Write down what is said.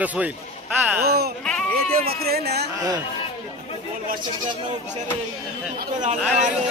होईल. हो, हे जे बकरे आहे ना.